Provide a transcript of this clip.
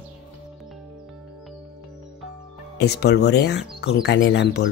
Espolvorea con canela en polvo.